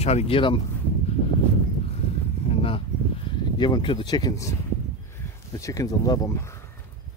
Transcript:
Try to get them and give them to the chickens. The chickens will love them.